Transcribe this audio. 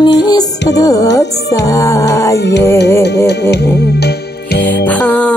수덕사에.